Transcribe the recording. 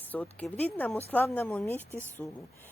Сотки в рідному славному місті Суми.